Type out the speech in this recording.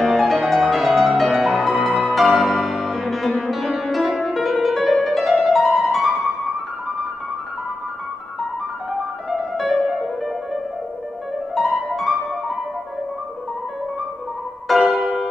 (no speech)